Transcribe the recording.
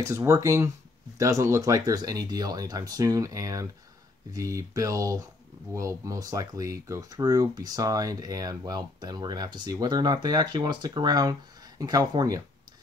Is working. Doesn't look like there's any deal anytime soon, and the bill will most likely go through, be signed, and, well, then we're going to have to see whether or not they actually want to stick around in California.